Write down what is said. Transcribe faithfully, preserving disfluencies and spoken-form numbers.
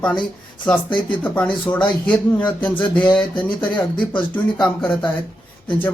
पाणी साचतंय तिथं पाणी सोडा, हे त्यांचं ध्येय आहे. त्यांनी तरी अगदी पॉझिटिव्हली काम करत आहेत. त्यांच्या.